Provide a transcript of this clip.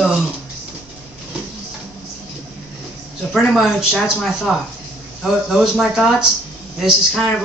So pretty much that's my thought. Those are my thoughts. This is kind of